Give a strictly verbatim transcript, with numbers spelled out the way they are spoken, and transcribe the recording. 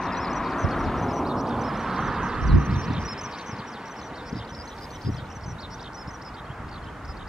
(no speech)